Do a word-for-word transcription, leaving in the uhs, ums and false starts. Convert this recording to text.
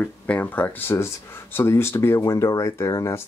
Band practices. So there used to be a window right there, and that's